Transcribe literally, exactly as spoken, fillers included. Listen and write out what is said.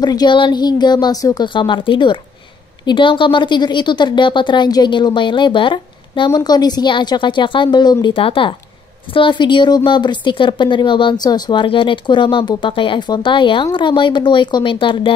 Berjalan hingga masuk ke kamar tidur. Di dalam kamar tidur itu terdapat ranjang yang lumayan lebar, namun kondisinya acak-acakan belum ditata. Setelah video rumah berstiker penerima bansos warganet kurang mampu pakai iPhone tayang, ramai menuai komentar dan